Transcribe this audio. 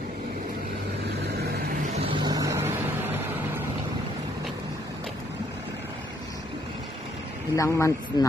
Ilang months na.